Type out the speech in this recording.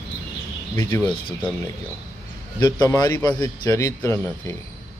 બીજી વસ્તુ તમને કહું, જો તમારી પાસે ચરિત્ર નથી.